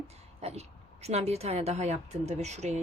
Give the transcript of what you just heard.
Yani şundan bir tane daha yaptığımda ve şuraya